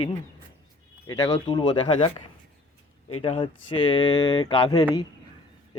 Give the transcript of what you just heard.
এটাকেও তুলবো, দেখা যাক। এটা হচ্ছে কাভেরি।